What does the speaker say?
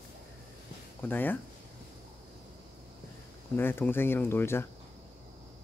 고나야? 고나야, 동생이랑 놀자.